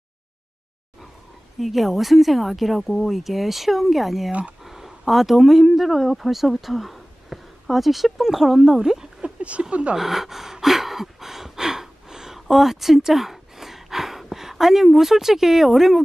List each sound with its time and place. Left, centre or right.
1.6 s speech: centre
4.3 s speech: right
4.6 s speech: centre
9.4 s speech: right
9.9 s gasp: centre